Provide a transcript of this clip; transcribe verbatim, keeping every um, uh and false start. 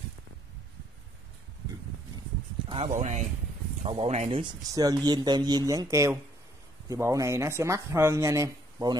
Ở bộ này, còn bộ này nước sơn zin, tem zin, dán keo thì bộ này nó sẽ mắc hơn nha anh em. Bộ này.